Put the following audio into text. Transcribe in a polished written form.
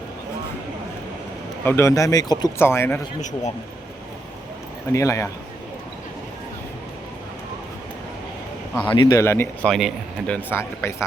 เราเดินได้ไม่ครบทุกซอยนะท่านผู้ชม อันนี้อะไรอ่ะ อันนี้เดินแล้วนี่ซอยนี้เดินซ้ายไปซ้าย